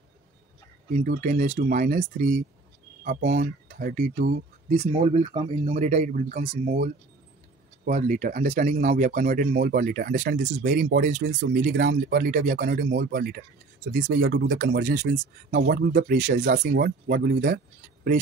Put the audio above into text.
Into 10 raised to minus 3 upon 32. This mole will come in numerator, it will become mole per liter. Understanding? Now we have converted mole per liter. Understand, this is very important, students. So milligram per liter, we have converted mole per liter. So this way you have to do the conversion, students. Now what will be the pressure? Is asking what will be the pressure?